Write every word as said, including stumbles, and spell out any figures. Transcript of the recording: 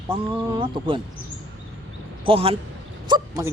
ป๊าดตัวเพื่อน พอหัน ฟึบมาถึง